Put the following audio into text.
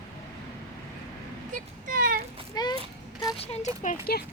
Gitti. Ve tavşancık var. Gel.